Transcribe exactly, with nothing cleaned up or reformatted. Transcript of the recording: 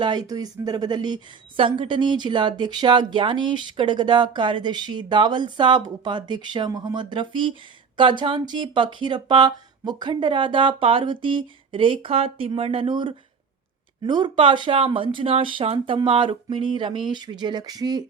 ಲಾಯಿತು. ಈ ಸಂದರ್ಭದಲ್ಲಿ ಸಂಘಟನೆ ಜಿಲ್ಲಾಧ್ಯಕ್ಷ ಜ್ಞಾನೇಶ್ ಕಡಗದ, ಕಾರ್ಯದರ್ಶಿ ದಾವಲ್ ಸಾಬ್, ಉಪಾಧ್ಯಕ್ಷ ಮೊಹಮ್ಮದ್ ರಫಿ, ಖಜಾಂಚಿ ಫಕೀರಪ್ಪ, ಮುಖಂಡರಾದ ಪಾರ್ವತಿ, ರೇಖಾ ತಿಮ್ಮಣ್ಣನೂರ್, ನೂರ್ ಪಾಷಾ, ಮಂಜುನಾಥ್, ಶಾಂತಮ್ಮ, ರುಕ್ಮಿಣಿ, ರಮೇಶ್, ವಿಜಯಲಕ್ಷ್ಮಿ.